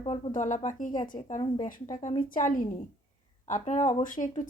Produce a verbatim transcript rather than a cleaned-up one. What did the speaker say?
অল্প দলা পাকিয়ে গেছে, কারণ বেসনটাকে আমি চালিনি। আপনারা অবশ্যই একটু।